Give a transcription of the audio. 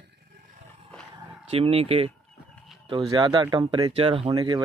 Chimney के, तो ज़्यादा टेम्परेचर होने की।